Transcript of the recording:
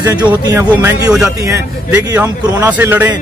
जो होती हैं वो महंगी हो जाती हैं। देखिए, हम कोरोना से लड़ें।